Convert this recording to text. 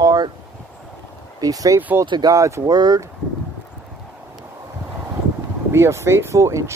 Heart. Be faithful to God's word. Be a faithful and